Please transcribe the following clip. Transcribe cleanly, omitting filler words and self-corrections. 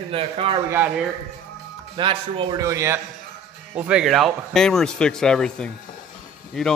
In the car we got here. Not sure what we're doing yet. We'll figure it out. Hammers fix everything. You don't.